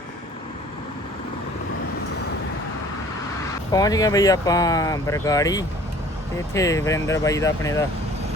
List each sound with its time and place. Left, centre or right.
3.7 s speech: centre